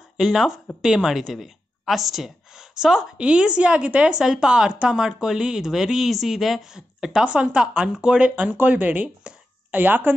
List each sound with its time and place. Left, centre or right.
0.2 s a woman's voice: centre
7.2 s a woman's voice: right
7.5 s a woman's voice: centre
8.5 s speech: right